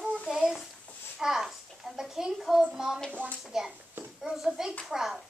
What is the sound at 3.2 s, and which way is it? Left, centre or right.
Speech, right.